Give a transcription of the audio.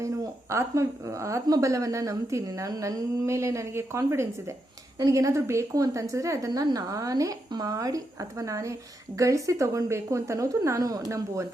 ಏನು ಆತ್ಮಬಲವನ್ನು ನಂಬ್ತೀನಿ ನಾನು. ನನ್ನ ಮೇಲೆ ನನಗೆ ಕಾನ್ಫಿಡೆನ್ಸ್ ಇದೆ. ನನಗೇನಾದರೂ ಬೇಕು ಅಂತ ಅನ್ಸಿದ್ರೆ ಅದನ್ನು ನಾನೇ ಮಾಡಿ ಅಥವಾ ನಾನೇ ಗಳಿಸಿ ತೊಗೊಳ್ಬೇಕು ಅಂತ ಅನ್ನೋದು ನಾನು ನಂಬುವಂಥದ್ದು.